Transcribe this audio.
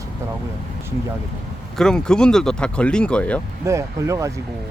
하셨더라고요. 신기하게도. 그럼 그분들도 다 걸린 거예요? 네, 걸려가지고.